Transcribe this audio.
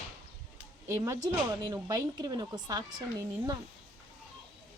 ఈ మధ్యలో నేను భయంకరమైన ఒక సాక్ష్యం నేను విన్నాను.